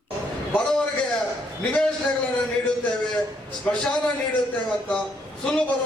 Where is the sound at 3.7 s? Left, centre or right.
Centre.